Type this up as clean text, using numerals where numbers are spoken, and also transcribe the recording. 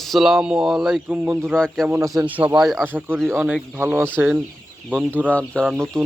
আসসালামু আলাইকুম বন্ধুরা, কেমন আছেন সবাই? আশা করি অনেক ভালো আছেন। বন্ধুরা, যারা নতুন